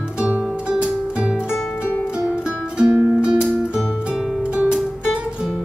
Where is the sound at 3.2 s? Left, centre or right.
Centre.